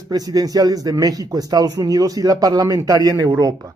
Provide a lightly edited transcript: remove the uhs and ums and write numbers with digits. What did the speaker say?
Presidenciales de México, Estados Unidos y la parlamentaria en Europa.